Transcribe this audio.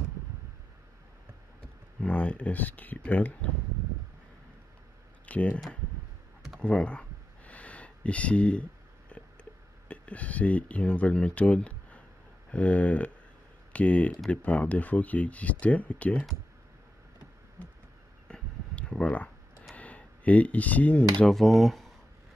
MySQL. Ok, voilà. Ici, c'est une nouvelle méthode qui est par défaut qui existait. Ok, voilà. Et ici, nous avons